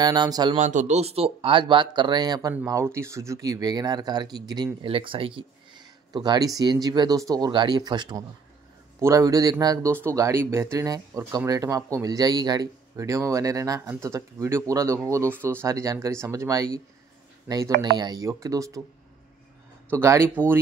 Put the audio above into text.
मेरा नाम सलमान। तो दोस्तों आज बात कर रहे हैं अपन मारुति Suzuki WagonR car की ग्रीन LXI की। तो गाड़ी CNG पे है दोस्तों और गाड़ी है फर्स्ट ओनर। पूरा वीडियो देखना है दोस्तों, गाड़ी बेहतरीन है और कम रेट में आपको मिल जाएगी गाड़ी। वीडियो में बने रहना अंत तक, वीडियो पूरा देखोगे दोस्तों सारी जानकारी समझ में आएगी, नहीं तो नहीं आएगी। ओके दोस्तों, तो गाड़ी पूरी।